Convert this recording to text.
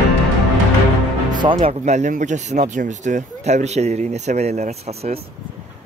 Salam Yaqub müəllim, bu gün sizin ad gününüzdür. Təbrik edirik, neçə belə illərə çıxasınız.